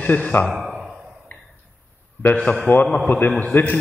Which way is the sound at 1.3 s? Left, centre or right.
Left.